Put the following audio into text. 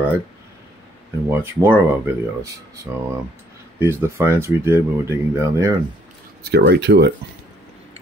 And watch more of our videos. So these are the finds we did when we were digging down there, and let's get right to it.